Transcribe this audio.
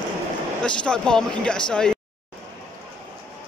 Let's just hope Palmer can get a save.